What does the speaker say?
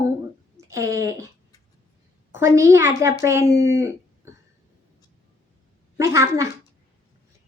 คนนี้อาจจะเป็น แม่ทัพนะ